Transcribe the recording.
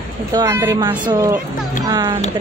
Itu antri masuk, antri.